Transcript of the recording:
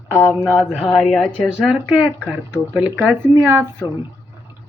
А в нас гаряче жарке картопелька з м'ясом.